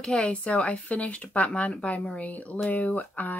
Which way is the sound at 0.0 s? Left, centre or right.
Centre.